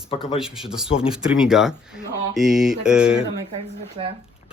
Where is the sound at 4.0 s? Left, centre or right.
Centre.